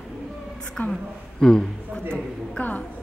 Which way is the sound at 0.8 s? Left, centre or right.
Left.